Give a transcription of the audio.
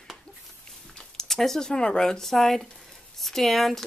This was from a roadside stand.